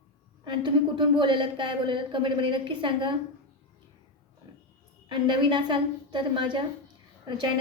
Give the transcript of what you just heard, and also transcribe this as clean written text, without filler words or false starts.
आणि तुम्ही कुठून बोलायलात, काय बोलायलात, कमेंटमध्ये नक्की सांगा. आणि नवीन असाल तर माझ्या चॅनल.